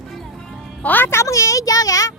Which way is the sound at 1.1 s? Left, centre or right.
Left.